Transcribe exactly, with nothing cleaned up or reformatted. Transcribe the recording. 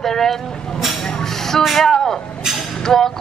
的人需要多。